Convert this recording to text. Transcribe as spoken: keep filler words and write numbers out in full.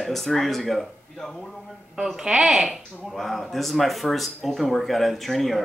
It was three years ago. Okay. Wow, this is my first open workout at the training yard.